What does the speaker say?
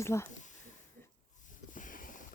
Зла.